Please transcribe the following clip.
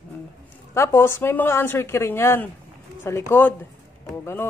Tapos, may mga answer key rin yan sa likod. O, ganun.